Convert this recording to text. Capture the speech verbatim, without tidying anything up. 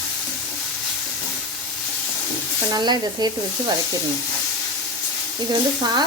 இப்போ நல்லா இதை சேர்த்து வச்சு வதக்கிடணும். இது வந்து சாதம்.